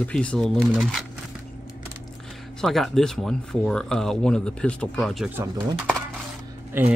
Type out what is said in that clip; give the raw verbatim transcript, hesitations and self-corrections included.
A piece of aluminum. So I got this one for uh, one of the pistol projects I'm doing. And